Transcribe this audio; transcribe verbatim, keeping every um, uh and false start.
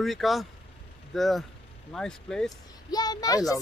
Rika, the nice place. Yeah, I love.